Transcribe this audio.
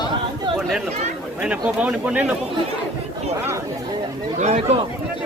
పో, నేరులో పో. పో, పవన్, పో, నేరులో పో.